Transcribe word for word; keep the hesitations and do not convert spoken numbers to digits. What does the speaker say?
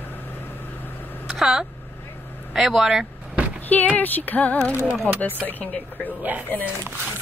Huh? I have water. Here she comes. I'm gonna hold this so I can get crew yes. In a.